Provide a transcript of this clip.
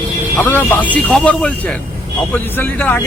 আপনারা বাসি খবর বলছেন, অপোজিশন লিডার আগে।